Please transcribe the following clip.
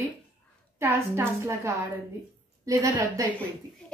Task task లాగా ఆడండి, లేదా రద్దు అయిపోయింది.